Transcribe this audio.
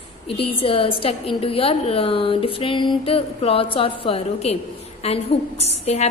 It is stuck into your different cloths or fur. Okay, and hooks, they have.